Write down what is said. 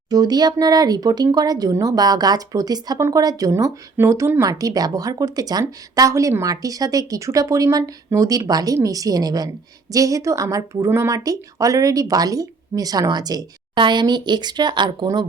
যদি আপনারা রিপোর্টিং করার জন্য বা গাছ প্রতিস্থাপন করার জন্য নতুন মাটি ব্যবহার করতে চান, তাহলে মাটির সাথে কিছুটা পরিমাণ নদীর বালি মিশিয়ে নেবেন। যেহেতু আমার পুরনো মাটি অলরেডি বালি মেশানো আছে, তাই আমি এক্সট্রা আর কোনো